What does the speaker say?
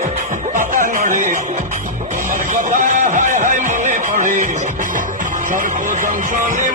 পাতা নড়ে, তোমার কথা হায় হায় মনে পড়ে, সর্বদংশনে।